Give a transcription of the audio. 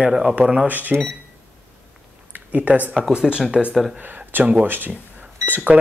Oporności i test akustyczny tester ciągłości. Przy